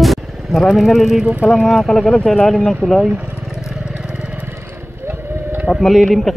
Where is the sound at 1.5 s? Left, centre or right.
Centre.